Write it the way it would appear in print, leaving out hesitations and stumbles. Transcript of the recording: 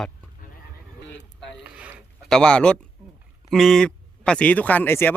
แต่ว่ารถ มีภาษีทุกคันไอเสีย